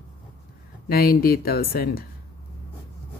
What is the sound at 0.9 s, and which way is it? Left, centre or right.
A woman's voice, left.